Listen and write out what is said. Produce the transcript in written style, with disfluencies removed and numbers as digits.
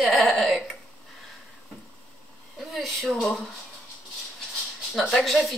Mysiu. No, także